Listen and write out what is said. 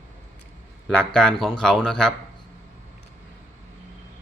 หลักการของเขานะครับ